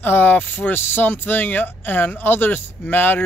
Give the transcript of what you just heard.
For something and other matters.